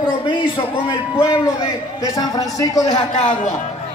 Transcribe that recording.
Compromiso con el pueblo de San Francisco de Jacagua.